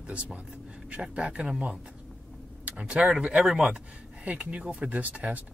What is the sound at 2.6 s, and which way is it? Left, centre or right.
Speech, right.